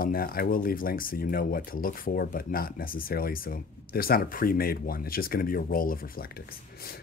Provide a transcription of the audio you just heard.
On that, I will leave links so you know what to look for, but not necessarily so there's not a pre-made one. It's just going to be a roll of Reflectix.